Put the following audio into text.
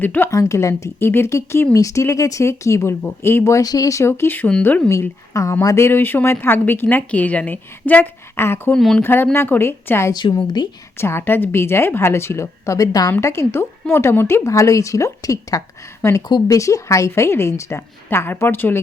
দুটো uncle aunty, এদেরকে কি মিষ্টি লেগেছে কি বলবো, এই বয়সে এসেও কি সুন্দর মিল। আমাদের ওই সময় থাকবে কি না কে জানে। যাক, এখন মন খারাপ না করে চায়ে চুমুক দিই। চাটা বেজায় ভালো ছিল, তবে দামটা কিন্তু মোটামুটি ভালোই ছিল, ঠিকঠাক, মানে খুব বেশি হাইফাই রেঞ্জটা। তারপর চলে।